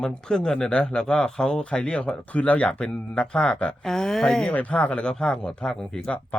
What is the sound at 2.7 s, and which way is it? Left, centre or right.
Speech, centre.